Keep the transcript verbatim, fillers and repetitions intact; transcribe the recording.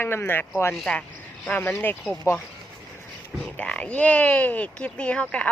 น้ำหนักก่อนจ้ะว่ามันได้ครบบ่ นี่จ้ะเย้คลิปนี้เฮาก็เอา